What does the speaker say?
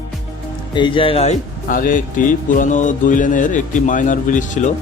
এই জায়গায় আগে একটি পুরানো 2 লেনের একটি মাইনর ব্রিজ ছিল।